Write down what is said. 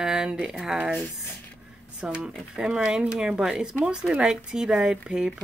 And it has some ephemera in here, but it's mostly like tea-dyed paper.